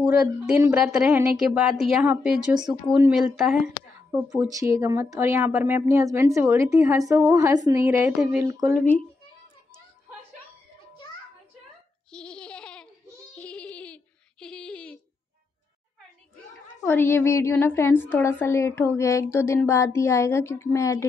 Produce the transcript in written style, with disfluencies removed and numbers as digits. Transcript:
पूरा दिन व्रत रहने के बाद यहाँ पे जो सुकून मिलता है वो पूछिएगा मत। और यहाँ पर मैं अपने हस्बैंड से बोल रही थी हंसो, वो हंस नहीं रहे थे बिल्कुल भी। और ये वीडियो ना फ्रेंड्स थोड़ा सा लेट हो गया, 1-2 दिन बाद ही आएगा क्योंकि मैं एडिट।